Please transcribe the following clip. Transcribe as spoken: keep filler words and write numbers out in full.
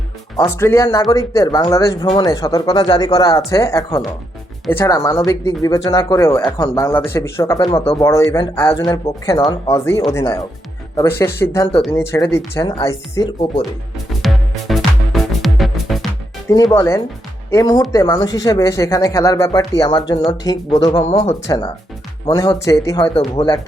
অস্ট্রেলিয়ার নাগরিকদের বাংলাদেশ ভ্রমণে সতর্কতা জারি করা আছে এখনও। এছাড়া মানবিক দিক বিবেচনা করেও এখন বাংলাদেশে বিশ্বকাপের মতো বড় ইভেন্ট আয়োজনের পক্ষে নন অজি অধিনায়ক। তবে শেষ সিদ্ধান্ত তিনি ছেড়ে দিচ্ছেন আইসিসির ওপরেই। তিনি বলেন, এ মুহূর্তে মানুষ হিসেবে সেখানে খেলার ব্যাপারটি আমার জন্য ঠিক বোধগম্য হচ্ছে না। মনে হচ্ছে এটি হয়তো ভুল একটা।